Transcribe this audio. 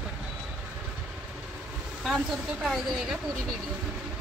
500 रुपये प्राइस रहेगा पूरी वीडियो।